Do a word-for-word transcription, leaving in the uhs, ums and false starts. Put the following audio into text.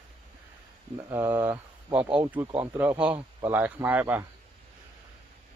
អឺបងប្អូនជួយគាំទ្រផងបន្លែខ្មែរបាទ។